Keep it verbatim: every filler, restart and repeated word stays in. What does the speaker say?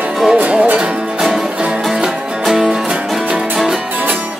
Go home.